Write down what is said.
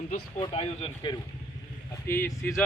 The spot આયોજન કર્યું. તે સિઝન.